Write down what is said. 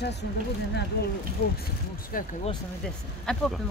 Časno da budem ja dolu bus, kakav, 8:10. Aj popimo.